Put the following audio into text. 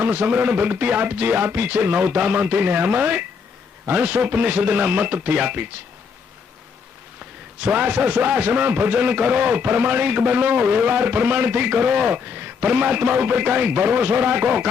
સમરણ ભક્તિ આપી છે નવધામાંથી ને એમાં હંસોપનિષદના મતથી આપી છે. શ્વાસ શ્વાસમાં ભજન કરો, પ્રમાણિક બનો, વ્યવહાર પ્રમાણથી કરો, પરમાત્મા ઉપર કાંઈક ભરોસો રાખો.